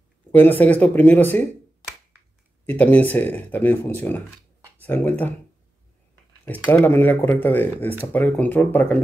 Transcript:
Pueden hacer esto primero así y también funciona. ¿Se dan cuenta? Esta es la manera correcta de destapar el control para cambiar.